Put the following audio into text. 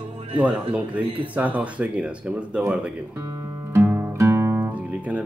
Voilà, donc dagi i tesɛa taɣect-agi, tkemmel tdawar dagi. Zgli kan.